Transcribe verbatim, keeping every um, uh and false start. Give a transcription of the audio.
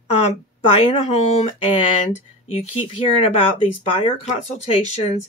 um, buying a home and you keep hearing about these buyer consultations.